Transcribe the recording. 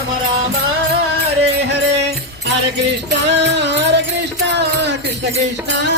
Rama Hare Hare, Hare Krishna Hare Krishna Krishna Krishna.